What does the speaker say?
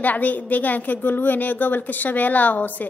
Dhacday deegaanka Golweyn ee gobolka Shabeellaha Hoose.